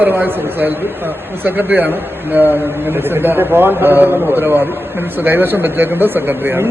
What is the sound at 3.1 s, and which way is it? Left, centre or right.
A man's voice, right.